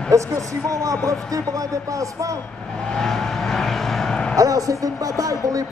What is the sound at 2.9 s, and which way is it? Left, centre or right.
Vehicle, centre.